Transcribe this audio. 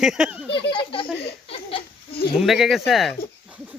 মুখ লেগে গেছে।